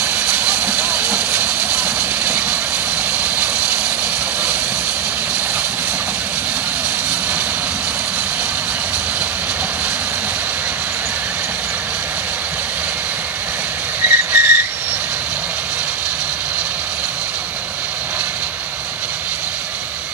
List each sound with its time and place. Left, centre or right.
0.0 s vehicle: right
3.2 s vehicle: right
14.0 s whistle: right